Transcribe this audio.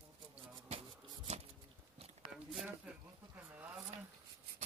Pero si vieras el gusto que me da, güey.